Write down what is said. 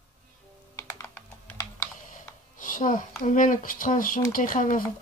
Zo, dan ben ik trouwens zo meteen gaan we even op.